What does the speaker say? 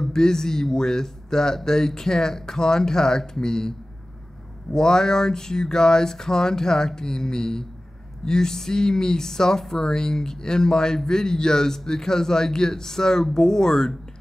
Busy with that they can't contact me? Why aren't you guys contacting me? You see me suffering in my videos because I get so bored.